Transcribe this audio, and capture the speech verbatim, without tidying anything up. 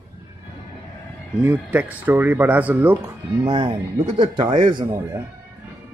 New tech story, but as a look, man, look at the tires and all, yeah.